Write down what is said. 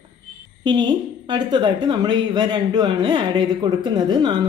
ഇനി അടുത്തതായിട്ട് നമ്മൾ ഇവ രണ്ടുമാണ് ആഡ് ചെയ്ത് കൊടുക്കുന്നത്.